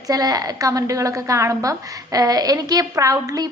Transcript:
ചില കമൻറ്റുകളൊക്കെ കാണുമ്പം എനിക്ക് പ്രൗഡ്ലി.